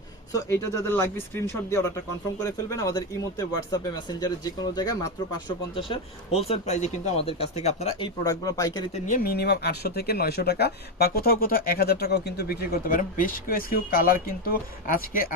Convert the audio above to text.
So এটা যাদের লাগবে স্ক্রিনশট দিয়ে অর্ডারটা কনফার্ম করে ফেলবেন। আমাদের ইমোতে, হোয়াটসঅ্যাপে, মেসেঞ্জারে যে কোনো জায়গায় মাত্র 550-এর হোলসেল প্রাইসে কিন্তু আমাদের কাছ থেকে আপনারা এই প্রোডাক্টগুলো পাইকারিতে নিয়ে মিনিমাম 800 থেকে 900 টাকা বা কোথাও কোথাও 1000 টাকাও কিন্তু বিক্রি করতে পারেন। বেশ কিছু কালার কিন্তু আজকে।